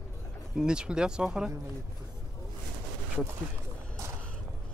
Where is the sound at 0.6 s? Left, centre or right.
Centre.